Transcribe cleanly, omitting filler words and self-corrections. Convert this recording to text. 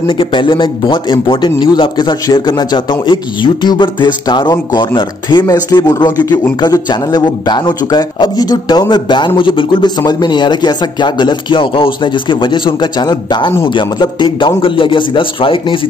करने के पहले मैं एक बहुत इंपॉर्टेंट न्यूज आपके साथ शेयर करना चाहता हूं। एक यूट्यूबर थे star on corner थे, मैं इसलिए बोल रहा हूं क्योंकि उनका जो चैनल है वो बैन हो चुका है। अब ये जो टर्म है बैन, मुझे बिल्कुल भी समझ में नहीं आ रहा कि ऐसा क्या गलत किया होगा उसने जिसके वजह से उनका चैनल बैन हो गया, मतलब टेक डाउन कर लिया गया, सीधा स्ट्राइक नहीं, सीधा।